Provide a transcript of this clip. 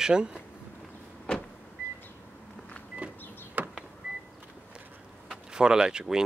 Four electric windows.